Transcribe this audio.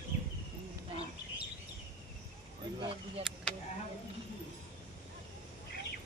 1.5 বিঘা।